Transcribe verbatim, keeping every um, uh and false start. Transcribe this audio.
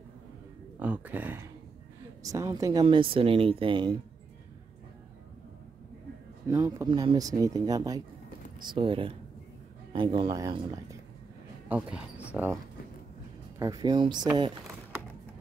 Okay. So I don't think I'm missing anything. Nope, I'm not missing anything. I like sorta. I ain't gonna lie, I don't like it. Okay, so perfume set.